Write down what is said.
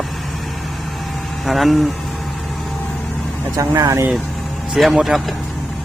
อันนั้น กระชังหน้านี่เสียหมดครับ